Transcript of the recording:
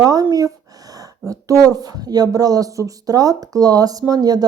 Торф я брала субстрат, класман. Я